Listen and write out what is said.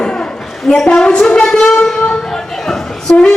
નેતા હું શું કીધું? સુણી.